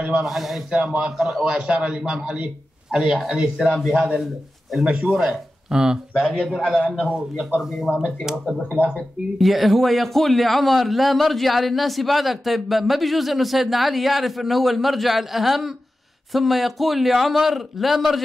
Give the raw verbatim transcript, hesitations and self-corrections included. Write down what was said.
الإمام علي عليه السلام وأشار الإمام علي عليه السلام بهذا المشورة. آه. فهل يدل على أنه يقر بإمامته ويقر بخلافته؟ هو يقول لعمر لا مرجع للناس بعدك. طيب ما بيجوز أنه سيدنا علي يعرف أنه هو المرجع الأهم ثم يقول لعمر لا مرجع.